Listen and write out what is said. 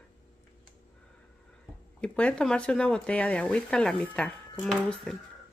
Y pueden tomarse una botella de agüita a la mitad, como gusten.